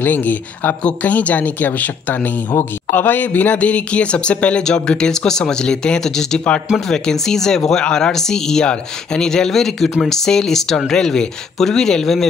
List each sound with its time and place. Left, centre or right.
0.0 s speech: left
4.6 s speech: centre